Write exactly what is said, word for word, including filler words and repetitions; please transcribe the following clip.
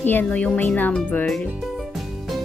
Yan o, yung may number.